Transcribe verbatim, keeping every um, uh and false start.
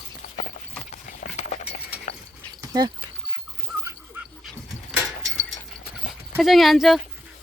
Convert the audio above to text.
야. 혜정이 앉아.